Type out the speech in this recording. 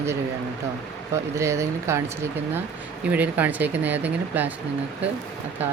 രൂപയാണ് കേട്ടോ. അപ്പോൾ ഇതിലേതെങ്കിലും കാണിച്ചിരിക്കുന്ന, ഈ വീഡിയോയിൽ കാണിച്ചിരിക്കുന്ന ഏതെങ്കിലും പ്ലാന്റ്സ് നിങ്ങൾക്ക്.